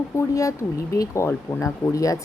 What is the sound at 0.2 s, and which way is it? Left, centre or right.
Speech, left.